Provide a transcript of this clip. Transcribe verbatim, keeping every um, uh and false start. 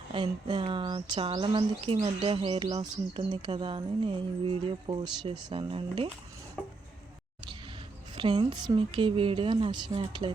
చాలామందికి ఈ మధ్య హెయిర్ లాస్ ఉంటుంది కదా అని నేను ఈ వీడియో పోస్ట్ చేశానండి. ఫ్రెండ్స్, మీకు ఈ వీడియో నచ్చినట్లయితే.